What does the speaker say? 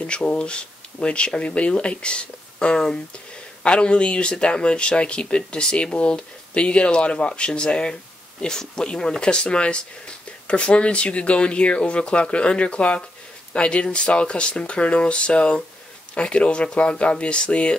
Controls, which everybody likes. I don't really use it that much, so I keep it disabled, but you get a lot of options there if what you want to customize. Performance, you could go in here, overclock or underclock. I did install a custom kernel, so I could overclock, obviously.